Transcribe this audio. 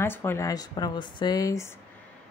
Mais folhagens para vocês.